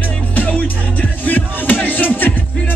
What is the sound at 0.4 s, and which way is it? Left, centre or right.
Music, left.